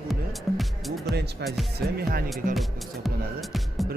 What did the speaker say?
Bu birinchi pozitsiya, mexanika korobka hisoblanadi.